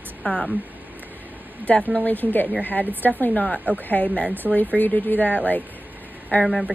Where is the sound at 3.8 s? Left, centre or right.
Left.